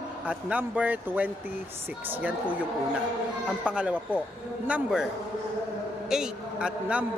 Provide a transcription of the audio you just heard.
At number 26. Yan po yung una. Ang pangalawa po, number 8 at number